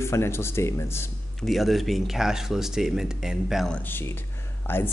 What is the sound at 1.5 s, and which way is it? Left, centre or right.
Speech, centre.